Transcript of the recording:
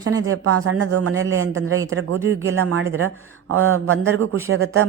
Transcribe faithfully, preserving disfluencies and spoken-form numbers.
Function ಇದೆಯಪ್ಪ ಸಣ್ಣದು ಮನೆಯಲ್ಲಿ ಅಂತಂದರೆ ಈ ಥರ ಗೋಧಿ ಹುಗ್ಗಿ ಎಲ್ಲ ಮಾಡಿದ್ರೆ ಬಂದರಿಗೂ ಖುಷಿ ಆಗುತ್ತೆ.